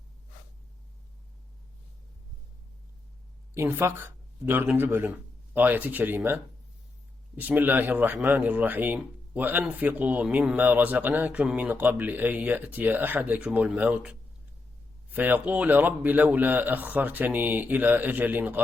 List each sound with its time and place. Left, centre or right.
3.8 s speech: right
15.1 s speech: right